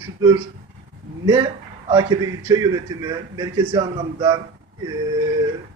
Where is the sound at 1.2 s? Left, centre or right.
Centre.